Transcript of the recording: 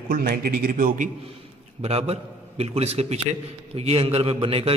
बिल्कुल 90 डिग्री पे होगी, बराबर, बिल्कुल इसके पीछे। तो ये एंगल में बनेगा।